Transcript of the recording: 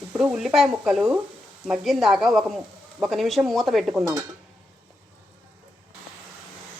ఇప్పుడు ఉల్లిపాయ ముక్కలు మగ్గిందాకా ఒక నిమిషం మూత పెట్టుకుందాం.